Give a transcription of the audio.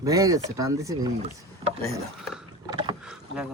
ভেঙে গেছে, টান দিছে, ভেঙে গেছে। রেখে দাও।